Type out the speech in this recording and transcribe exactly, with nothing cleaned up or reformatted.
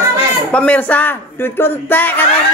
Pemirsa, duitku entek karena.